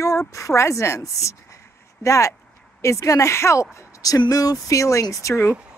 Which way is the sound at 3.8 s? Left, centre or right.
Left.